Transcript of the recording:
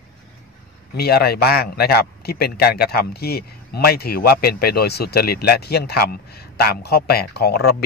มีอะไรบ้างนะครับที่เป็นการกระทำที่ไม่ถือว่าเป็นไปโดยสุจริตและเที่ยงธรรมตามข้อ 8 ของระเบียบ